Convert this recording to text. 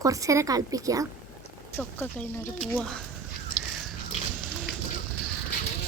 കുറച്ച് നേരം കളിപ്പിക്കുക. ഒക്കെ കഴിഞ്ഞൊരു പോവാ.